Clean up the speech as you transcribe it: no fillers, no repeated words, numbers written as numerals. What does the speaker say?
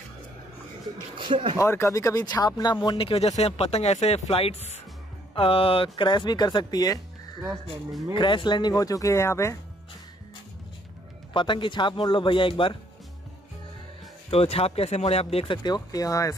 और कभी-कभी छाप ना मोड़ने की वजह से पतंग ऐसे फ्लाइट्स क्रैश भी कर सकती है। क्रैश लैंडिंग हो चुकी है यहाँ पे। पतंग की छाप मोड़ लो भैया एक बार। तो छाप कैसे मोड़े आप देख सकते हो कि हाँ।